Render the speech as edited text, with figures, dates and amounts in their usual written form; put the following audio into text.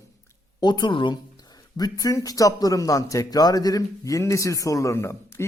Otururum. Bütün kitaplarımdan tekrar ederim yeni nesil sorularını.